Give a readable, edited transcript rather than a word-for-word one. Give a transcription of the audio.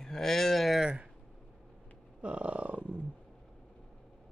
Hey there.